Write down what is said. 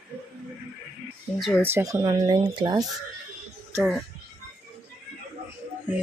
চলছে এখন online class. তো।